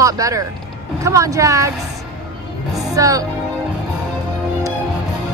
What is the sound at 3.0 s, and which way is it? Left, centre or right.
Speech, centre.